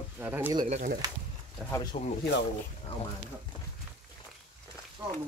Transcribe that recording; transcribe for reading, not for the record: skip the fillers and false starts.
ทางนี้เลยแล้วกันนะ จะพาไปชมหนูที่เราเอามานะครับ ก็หนู